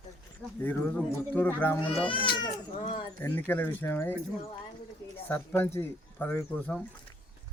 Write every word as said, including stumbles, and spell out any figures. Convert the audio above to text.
ఈరోజు గుర్తూరు గ్రామంలో ఎన్నికల విషయమై సర్పంచ్ పదవి కోసం.